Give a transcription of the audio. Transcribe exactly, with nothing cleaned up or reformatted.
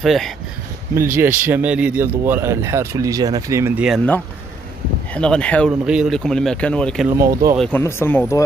صفيح من الجهة الشمالية ديال دوار أهل الحارث واللي جانا في اليمين ديالنا. حنا غنحاولوا نغيروا لكم المكان، ولكن الموضوع غيكون نفس الموضوع.